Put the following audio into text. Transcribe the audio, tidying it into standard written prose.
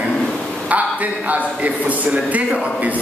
Acting as a facilitator of business.